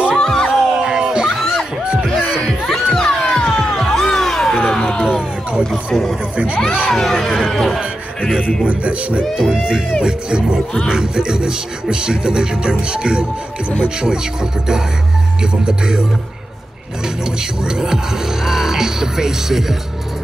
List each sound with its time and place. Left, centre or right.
0.1 s music: centre
0.5 s a sound: centre
2.7 s music: centre
4.6 s a sound: left
5.7 s speech: centre
8.6 s music: right
9.4 s speech: centre
10.0 s music: right
13.8 s speech: centre
15.6 s music: centre
17.6 s speech: centre